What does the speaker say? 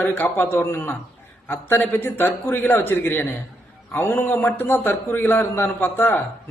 காப்பாத்துவாருன்னா அத்தனை பற்றி தற்குறிகளா வச்சிருக்கிறியானே. அவனுங்க மட்டும்தான் தற்குறிகளா இருந்தான்னு பார்த்தா.